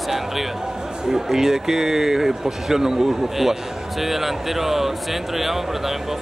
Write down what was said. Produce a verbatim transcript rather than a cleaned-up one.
En River. ¿Y de qué posición jugás? Eh, soy delantero centro, digamos, pero también puedo